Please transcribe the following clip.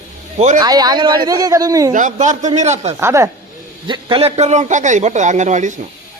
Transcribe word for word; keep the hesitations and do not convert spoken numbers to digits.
पोरे. आई अंगणवाडी देखे का तुम्ही? जबाबदार तुम्ही राहतास. आता जे कलेक्टर लोक टाकाय बट अंगणवाडीच ना.